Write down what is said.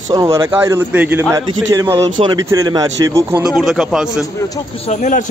Son olarak ayrılıkla ilgili Mert, iki kelime alalım, sonra bitirelim her şeyi. Bu konuda burada kapansın. Çok kısa neler